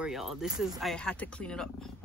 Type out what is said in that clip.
Y'all, this is, I had to clean it up.